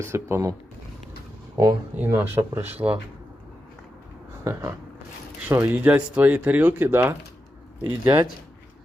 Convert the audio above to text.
Сипану. О, і наша прийшла. Ха-ха. Що, їдять з твоєї тарілки, да? Їдять?